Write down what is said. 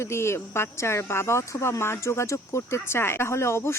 যদি বাচ্চার বাবা অথবা মা যোগাযোগ করতে চায় তাহলে অবশ্যই।